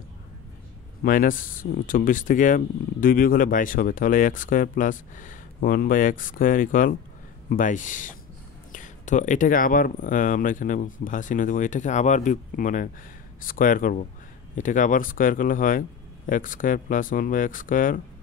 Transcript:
Minus 24 থেকে 2 বিয়োগ হলে 22 হবে। তাহলে x square plus one by x square equal 22। তো এটাকে আবার আমরা এখানে বা চিহ্ন দেবো। এটাকে আবার বিয়োগ, মানে স্কোয়ার করব। এটাকে আবার স্কোয়ার করলে হয় x square plus one by x square।